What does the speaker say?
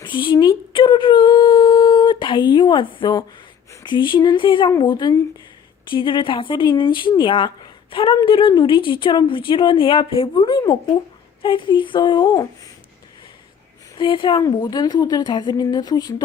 쥐신이 쪼르르 달려왔어. 쥐신은 세상 모든 쥐들을 다스리는 신이야. 사람들은 우리 쥐처럼 부지런해야 배불리 먹고 살 수 있어요. 세상 모든 소들을 다스리는 소신도.